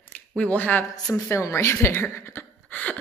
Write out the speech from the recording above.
We will have some film right there.